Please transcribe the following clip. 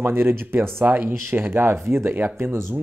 Maneira de pensar e enxergar a vida é apenas um